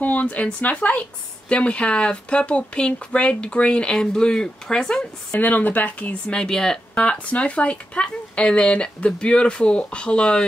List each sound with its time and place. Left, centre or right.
0.0 s speech: left; by 5.4 s centre
5.4 s speech: left
6.3 s speech: centre
7.0 s speech: left